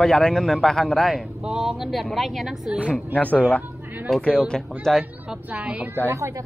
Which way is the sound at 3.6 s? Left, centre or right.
Right.